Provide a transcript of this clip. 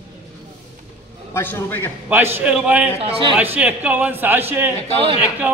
500 रुपये घ्या. 500 रुपये, 551, 651.